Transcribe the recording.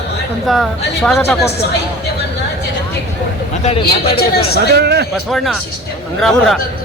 ಅಂತ ಸ್ವಾಗತ ಕೊಡ್ತೀನಿ. ಬಸವಣ್ಣ, ಅಂಗ್ರಾಪುರ.